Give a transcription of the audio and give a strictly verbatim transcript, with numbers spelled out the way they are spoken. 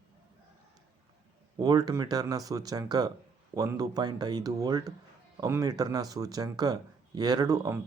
Volt ಮೀಟರ್ನ ಸೂಚ್ಯಂಕ ಒಂದು point ಐದು ವೋಲ್ಟ್, ಅಮ್ಮೀಟರ್ನ ಸೂಚ್ಯಂಕ ಎರಡು.